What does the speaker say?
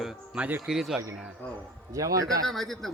माझे किरीच वागी ना. हो. जेवण एका काय माहितीत ना.